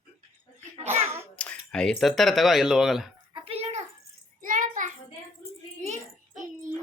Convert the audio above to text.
ಅಯ್ಯ, ತತ್ತಾರೆ ತಗೋ, ಎಲ್ಲೂ ಹೋಗಲ್ಲ. ಅಪ್ಪ, ಇಲ್ಲಿ ನೋಡು, ಇಲ್ಲಿ ನೋಡಪ್ಪ. ಇಲ್ಲಿ.